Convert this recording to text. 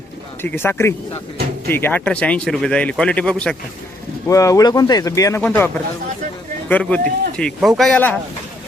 ठीक आहे, साखरी. ठीक आहे, 1880 रुपये जाईल. क्वालिटी बघू शकता. उळं कोणतं याचं? बियाणं कोणतं वापरतं? घरगुती. ठीक. भाऊ, काय गेला हा?